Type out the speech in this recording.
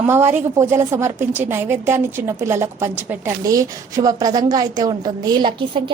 అమ్మవారికి పూజలు సమర్పించి నైవేద్యాన్ని చిన్నపిల్లలకు పంచిపెట్టండి. శుభప్రదంగా అయితే ఉంటుంది. లక్కీ సంఖ్య.